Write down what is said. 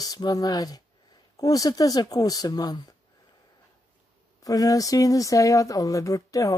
Man er. Kosete, så koser man. For nå synes jeg at alle burde ha.